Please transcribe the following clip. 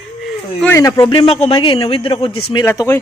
Koy, na problema ko magi, na withdraw ko 10,000 ato koy.